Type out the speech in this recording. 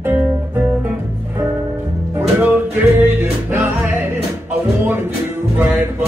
Well, day and night, I wanna do right.